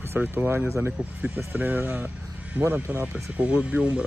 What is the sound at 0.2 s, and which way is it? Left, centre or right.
Speech, right.